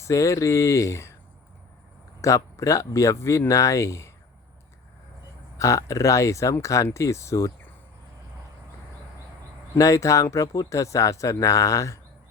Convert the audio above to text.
เสรี กับระเบียบวินัย อะไรสำคัญที่สุด ในทางพระพุทธศาสนา